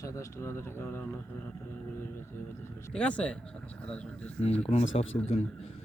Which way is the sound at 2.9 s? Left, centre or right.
Left.